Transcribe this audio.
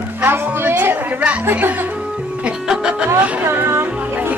I want to tell you right now. Welcome.